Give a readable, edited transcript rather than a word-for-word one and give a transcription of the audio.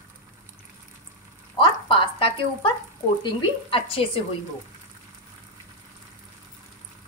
और पास्ता के ऊपर कोटिंग भी अच्छे से हुई हो।